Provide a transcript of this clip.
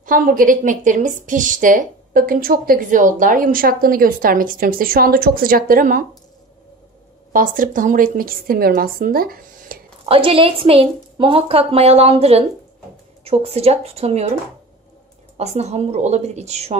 Hamburger ekmeklerimiz pişti. Bakın çok da güzel oldular. Yumuşaklığını göstermek istiyorum size. Şu anda çok sıcaklar ama bastırıp da hamur etmek istemiyorum aslında. Acele etmeyin. Muhakkak mayalandırın. Çok sıcak tutamıyorum. Aslında hamur olabilir içi şu an.